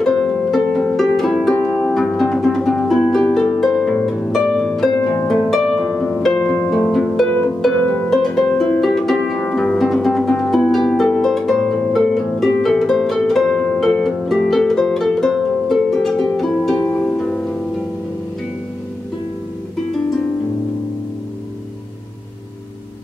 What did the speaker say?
(no speech)